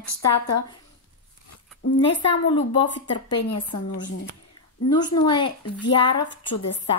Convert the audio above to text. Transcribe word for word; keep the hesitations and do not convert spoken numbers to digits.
Мечтата, не само любов и търпение са нужни. Нужно е вяра в чудеса.